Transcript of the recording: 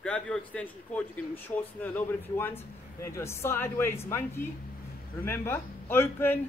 Grab your extension cord, you can shorten it a little bit if you want. Then do a sideways monkey. Remember, open.